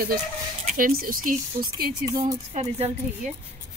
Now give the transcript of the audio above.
दोस्त फ्रेंड्स, उसकी चीज़ों का रिज़ल्ट है ये।